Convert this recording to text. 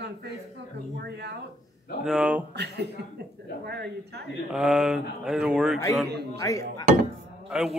On Facebook, it wore you out? No. Why are you tired? I had to work on. I.